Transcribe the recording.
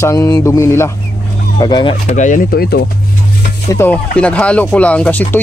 Ang dumi nila. Kagaya nito, ito. Ito, pinaghalo ko lang kasi.